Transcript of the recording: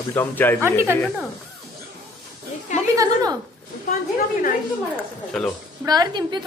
अभी तो हम चाय पी रहे थे। मम्मी कर लो ना। चलो। बना रही।